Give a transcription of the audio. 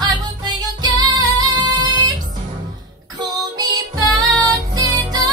I won't play your games. Call me bad.